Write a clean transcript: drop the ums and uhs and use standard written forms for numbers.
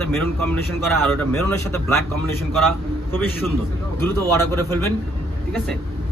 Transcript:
Maroon combination করা, আর ওটা মেরুনের সাথে ব্ল্যাক কম্বিনেশন করা, খুবই সুন্দর। দ্রুত অর্ডার করে ফেলবেন, ঠিক আছে?